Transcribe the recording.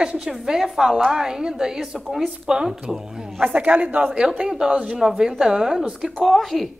A gente vê falar ainda isso com espanto. Mas aquela idosa, eu tenho idosa de 90 anos que corre.